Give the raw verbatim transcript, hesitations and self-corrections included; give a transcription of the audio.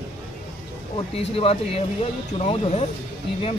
और तीसरी बात ये है भैया, ये चुनाव जो है E V M.